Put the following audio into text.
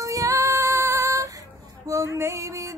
Yeah. Well, maybe.